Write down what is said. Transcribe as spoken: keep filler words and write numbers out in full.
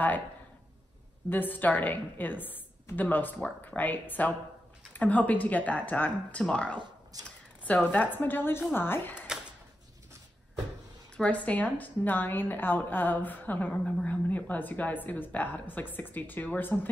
But this starting is the most work, right? So I'm hoping to get that done tomorrow. So that's my Jelly July. That's where I stand, nine out of, I don't remember how many it was, you guys. It was bad. It was like sixty-two or something.